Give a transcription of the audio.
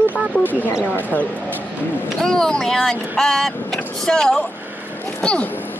Boop, bop, boop. You can't know our code. Oh man. So.